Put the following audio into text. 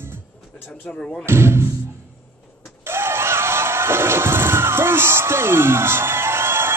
Attempt number one, I guess. First stage.